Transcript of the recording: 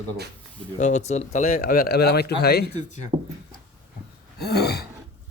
তো তাহলে এবার আমি একটু খাই। দিচ্ছি, দিচ্ছি, হ্যাঁ।